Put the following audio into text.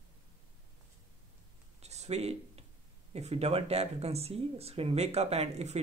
Just wait. If we double tap, you can see screen wake up, and if we